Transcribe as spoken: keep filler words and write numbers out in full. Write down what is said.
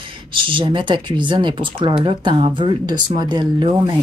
Si jamais ta cuisine n'est pas ce couleur-là, que t'en veux de ce modèle-là, mais